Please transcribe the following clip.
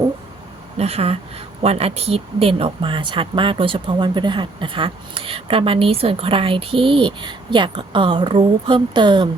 นะคะ วันอาทิตย์เด่นออกมาชัดมากโดยเฉพาะวันพฤหัสนะคะ ประมาณนี้ส่วนใครที่อยากรู้เพิ่มเติม